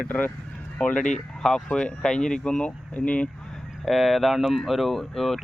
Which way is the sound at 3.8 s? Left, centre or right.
Centre.